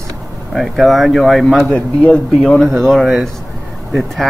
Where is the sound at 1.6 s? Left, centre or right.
Centre.